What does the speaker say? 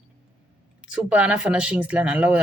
சூப்பரான ஃபினிஷிங்ஸில் நல்ல ஒரு.